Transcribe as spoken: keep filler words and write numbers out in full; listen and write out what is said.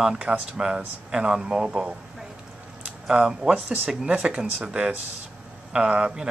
Non-customers and on mobile. Right. Um, what's the significance of this, uh, you know,